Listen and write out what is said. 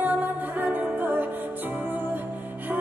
하는 걸.